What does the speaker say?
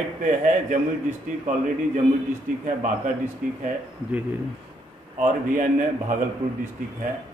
पे है Jamui district, already Jamui district है, बांका डिस्ट्रिक्ट है। जी जी। और भी अन्य भागलपुर डिस्ट्रिक्ट है।